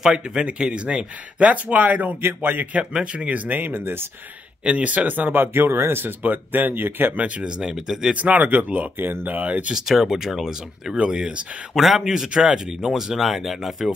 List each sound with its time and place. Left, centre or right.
0.0 s speech: centre; by 2.8 s right
2.8 s speech: centre; by 4.1 s right
4.6 s speech: right
5.3 s speech: right
7.2 s speech: right
7.4 s speech: centre
7.7 s speech: centre
8.1 s speech: right
8.9 s speech: right
10.1 s speech: centre
11.7 s speech: centre